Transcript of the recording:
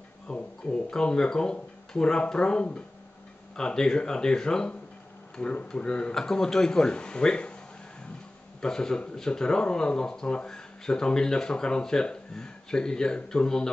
Au camp de Meucon pour apprendre à des jeunes pour Ah, comme auto-école. Oui, parce que c'était rare dans ce temps-là. C'était en 1947. Tout le monde.